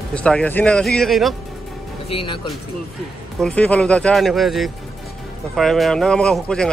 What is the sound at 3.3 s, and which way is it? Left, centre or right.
Speech, centre.